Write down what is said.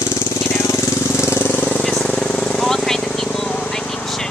You know, just all kinds of people, I think, should.